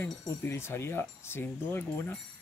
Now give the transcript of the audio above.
Utilizaría sin duda alguna.